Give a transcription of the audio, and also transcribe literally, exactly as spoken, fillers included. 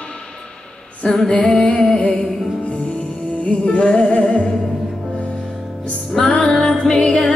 Sen ej. Smile at me.